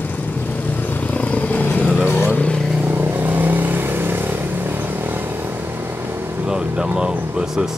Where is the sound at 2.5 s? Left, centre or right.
Centre.